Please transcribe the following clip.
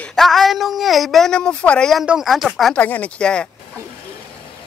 En ung'ei bene mufwara yan dong' anto ang'e ni kiaya.